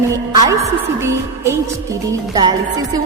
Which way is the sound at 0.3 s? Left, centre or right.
Centre.